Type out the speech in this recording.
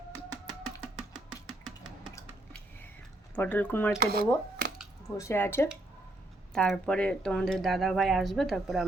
পটল কুমারকে দেবো, বসে আছে। তারপরে তোমাদের দাদা ভাই আসবে, তারপরে।